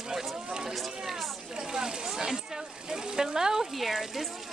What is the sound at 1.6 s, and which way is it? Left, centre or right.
Speech, centre.